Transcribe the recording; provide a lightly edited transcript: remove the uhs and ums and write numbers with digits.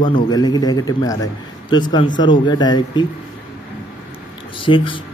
1 हो गया, लेकिन नेगेटिव में आ रहा है, तो इसका आंसर हो गया डायरेक्टली 6।